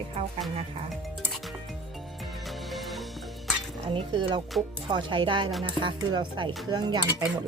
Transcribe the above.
เข้ากันนะคะ อันนี้คือเราคลุกพอใช้ได้แล้วนะคะ คือเราใส่เครื่องยำไปหมด